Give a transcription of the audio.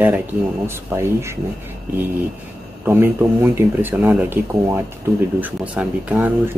Aqui no nosso país, né? E também estou muito impressionado aqui com a atitude dos moçambicanos.